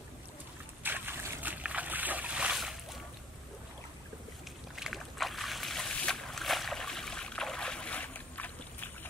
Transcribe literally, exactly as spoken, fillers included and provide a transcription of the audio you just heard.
(no speech)